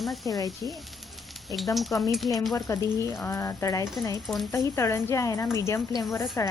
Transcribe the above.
ठेवायची. एकदम कमी फ्लेमवर कधीही तळायचं नाही. कोणतंही तळण जे आहे ना, मीडियम फ्लेमवरच.